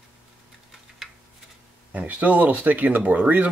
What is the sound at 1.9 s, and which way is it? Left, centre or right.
Speech, right.